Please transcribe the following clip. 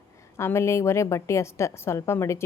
ಆಮೇಲೆ ಈಗ ಬರೀ ಬಟ್ಟೆ ಅಷ್ಟೆ ಸ್ವಲ್ಪ ಮಡಿಚಿ.